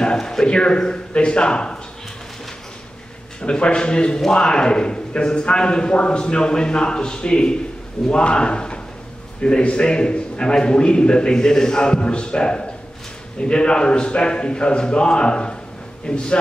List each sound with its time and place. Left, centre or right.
0.0 s speech: centre
3.4 s speech: left